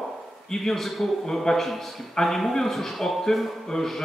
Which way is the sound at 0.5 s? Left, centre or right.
Centre.